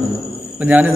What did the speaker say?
അപ്പം ഞാൻ.